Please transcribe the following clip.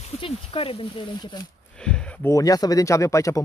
Cu ce, care dintre ele începem? Bun, ia să vedem ce avem pe aici pe